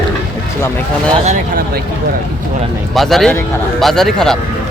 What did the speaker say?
দেখছিলাম এখানে। বাজারে খারাপ ভাই, কি করার, কিছু করার নাই। বাজারে খারাপ। বাজারই খারাপ।